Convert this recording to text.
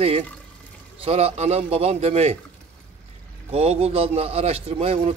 Deyin. Sonra anam babam demeyin. Google'dan da araştırmayı unutmayın.